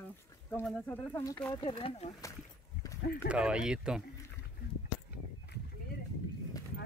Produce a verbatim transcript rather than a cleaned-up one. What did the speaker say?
Como nosotros somos todo terreno. Caballito. Mire.